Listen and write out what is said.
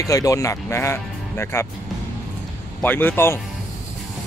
เคยโดนหนักนะฮะนะครับ ปล่อยมือตรง